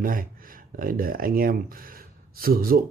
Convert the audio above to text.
Này. Đấy, để anh em sử dụng.